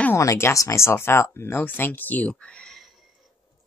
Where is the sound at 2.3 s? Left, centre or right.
Centre.